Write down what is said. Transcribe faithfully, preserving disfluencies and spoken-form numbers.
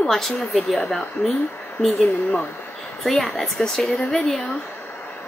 Watching a video about me, Megan, and Maud. So yeah, let's go straight to the video.